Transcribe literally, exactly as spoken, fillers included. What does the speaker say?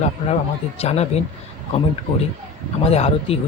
আপনারা আমাদের জানাবেন কমেন্ট করে। আমাদের আরতি।